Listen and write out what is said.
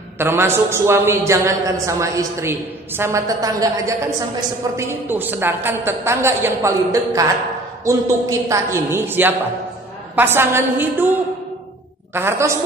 Termasuk suami, jangankan sama istri, sama tetangga aja kan sampai seperti itu. Sedangkan tetangga yang paling dekat untuk kita ini siapa? Pasangan hidup. Kahartos.